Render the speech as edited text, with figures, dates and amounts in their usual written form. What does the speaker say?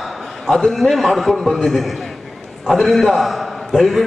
ಅದನ್ನೇ ಮಾಡ್ಕೊಂಡು ಬಂದಿದ್ದೀನಿ. ಅದರಿಂದ ದಯವಿಟ್ಟು.